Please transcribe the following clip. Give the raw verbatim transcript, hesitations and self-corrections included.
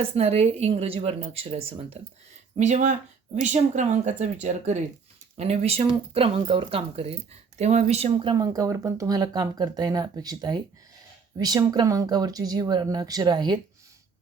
असणारे इंग्रजी वर्णाक्षर असं म्हणतात. मी जेव्हा विषम क्रमांकाचा विचार करेल आणि विषम क्रमांकावर काम करेल, तेव्हा विषम क्रमांकावर पण तुम्हाला काम करता येणं अपेक्षित आहे. विषम क्रमांकावरची जी वर्णाक्षरं आहेत.